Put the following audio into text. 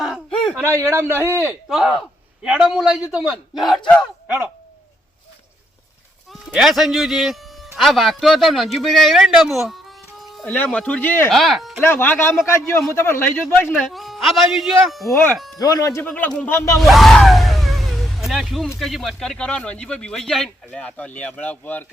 અને આ એડામ નહીં તો હેડો, હું લઈ જઉં તમને. હેડો. હે સંજુજી, આ વાગતો હતો નોનજીભાઈ એરંડમો. એટલે મથુરજી. હા. એટલે વાઘ આ મકા ગયો, હું તમને લઈ જઉં બસ ને. આ બાજુ ગયો. હોય. જો નોનજી પેલા ગુંફામાં ના હોય. એટલે શું મુકેશજી મસ્કરી કરવા, નોનજીભાઈ બીવાઈ જાય ને. એટલે આ તો લેબડા ઉપર.